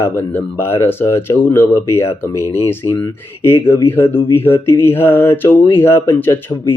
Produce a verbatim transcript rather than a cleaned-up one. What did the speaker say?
વન્નમ બારસ ચૌ નવ ભયાકમેણેસીમ એક વિહ દુવિહ તિવિહા ચૌવિહા પંચ છવ્વી.